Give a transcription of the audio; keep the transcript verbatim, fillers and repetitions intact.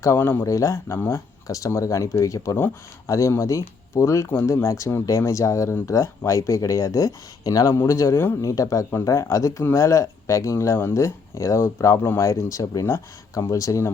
பக்காவான முறையில் நம்ம கஸ்டமருக்கு அனுப்பி வைக்கப்படும். அதே மாதிரி பொருளுக்கு வந்து மேக்ஸிமம் டேமேஜ் ஆகிறன்ற வாய்ப்பே கிடையாது. என்னால் முடிஞ்ச வரையும் நீட்டாக பேக் பண்ணுறேன். அதுக்கு மேலே பேக்கிங்கில் வந்து ஏதாவது ப்ராப்ளம் ஆயிருந்துச்சு அப்படின்னா கம்பல்சரி நம்ம.